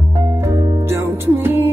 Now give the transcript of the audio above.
Don't mean.